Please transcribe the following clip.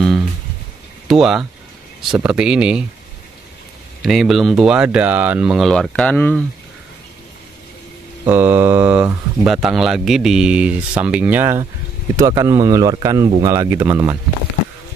Tua seperti ini belum tua dan mengeluarkan batang lagi di sampingnya, itu akan mengeluarkan bunga lagi teman-teman.